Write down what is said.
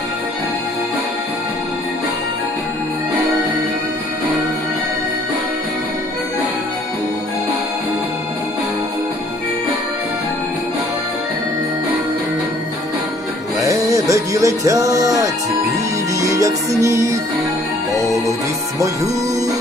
Лебеді летять, білі, як сніг, молодість мою.